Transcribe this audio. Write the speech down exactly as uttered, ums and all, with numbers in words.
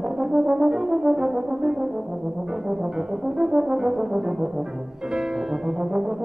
(no speech)